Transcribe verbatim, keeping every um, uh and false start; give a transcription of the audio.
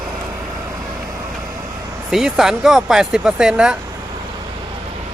สีสันก็ แปดสิบเปอร์เซ็นต์นะฮะ